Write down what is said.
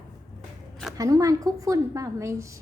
หนุมานคุกฝุ่นป่ะไม่ใ